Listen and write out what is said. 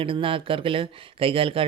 ഇടുന്ന ആൾക്കാർക്കെല്ലാം കൈകാൽ.